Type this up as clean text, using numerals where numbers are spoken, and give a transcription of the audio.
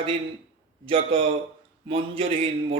যত মঞ্জরীহীন।